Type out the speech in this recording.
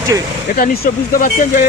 এটা নিশ্চয় বুঝতে পারছেন যে।